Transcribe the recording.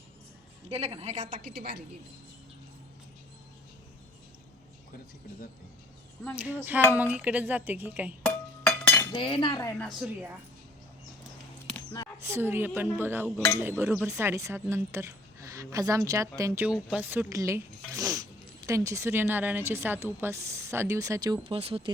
गेलं का नाही का? आता किती भारी गेलं. खरंच इकडे जाते. मग दिवस. हा, मग इकडेच जाते की काय. जय नारायणा सूर्या. सूर्य पण बघा उगवलाय बरोबर 7:30 नंतर. आज आमच्या आत्यांचे उपवास सुटले. त्यांचे सूर्यनारायणाचे 7 उपवास, 7 दिवसाचे उपवास होते.